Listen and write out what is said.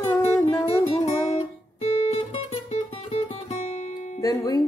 ना हुआ। Then we